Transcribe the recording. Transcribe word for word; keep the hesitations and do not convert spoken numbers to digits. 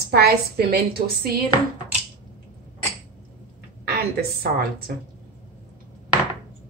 Spice pimento seed and the salt.